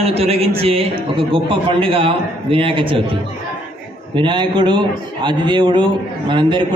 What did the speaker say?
తొలగించే ఒక గొప్ప పండుగ వినాయక చవితి. వినాయకుడు ఆదిదేవుడు మనందరికీ.